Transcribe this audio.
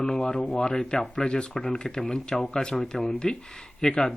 వారైతే అప్లై చేసుకోవడానికి అయితే మంచి అవకాశం అయితే ఉంది. ఇక.